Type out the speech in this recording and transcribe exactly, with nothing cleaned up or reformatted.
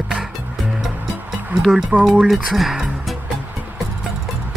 Вдоль по улице.